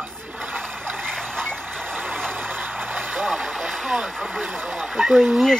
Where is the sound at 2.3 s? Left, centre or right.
Right.